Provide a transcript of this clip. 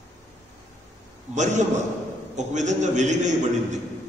మరియమ్మ ఒక విధంగా వెలివేయబడింది.